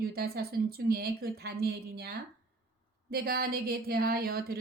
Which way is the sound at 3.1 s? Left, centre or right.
Right.